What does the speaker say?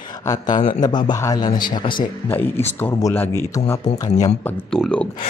At nababahala na siya kasi naiistorbo lagi ito nga pong kanyang pagtulog.